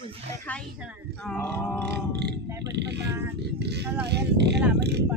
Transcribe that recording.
ໄປໄທຊັ້ນນະ. ອໍ ແຕ່ເພິ່ນວ່າ ຖ້າເຮົາເວລາມາຢູ່